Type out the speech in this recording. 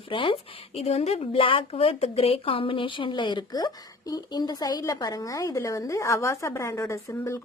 Friends, இது வந்து Black with grey காம்பினேஷன்ல இருக்கு. இந்த சைட்ல பாருங்க, இதுல வந்து அவாசா பிராண்டோட சிம்பிள்.